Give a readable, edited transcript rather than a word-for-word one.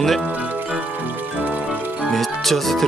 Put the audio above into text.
ね。めっちゃ痩せてる。